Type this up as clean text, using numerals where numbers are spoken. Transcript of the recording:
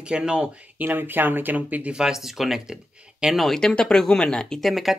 Κενό ή να μην πιάνουν και να μου πει device disconnected. Ενώ είτε με τα προηγούμενα είτε με κάτι.